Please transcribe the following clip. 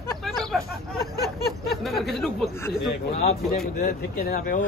نہ کر کے ݙکھ پوسی۔ ہݨ آپ سیدھے کوں دھکے ݙیندا پئے، او۔